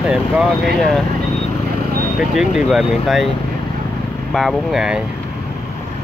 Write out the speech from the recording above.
Thì em có cái chuyến đi về miền Tây 3-4 ngày.